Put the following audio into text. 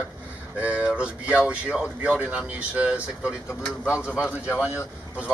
Rozbijało się odbiory na mniejsze sektory. To były bardzo ważne działania.